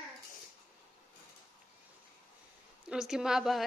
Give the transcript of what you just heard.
उसकी माँ बाहर।